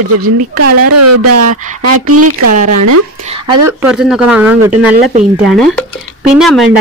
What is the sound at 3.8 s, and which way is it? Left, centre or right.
Speech, centre.